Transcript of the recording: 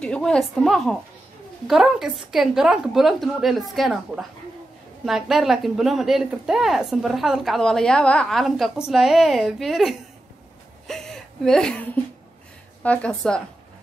Igu haysta maaho garoonka iskeen, garoonka baloonta lagu dheelo iskeenaan ku dhah. Naag dheer laakiin baloon ma dheeli kartaa. Sanbaraxada la kacda waa la yaabaa, caalamka qoslaaye. Fiiri, waa kaasa.